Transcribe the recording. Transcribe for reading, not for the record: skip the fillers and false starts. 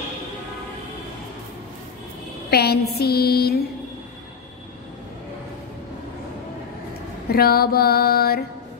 Pencil, rubber.